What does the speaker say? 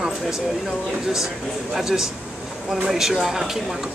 Confidence. You know, I just want to make sure I keep my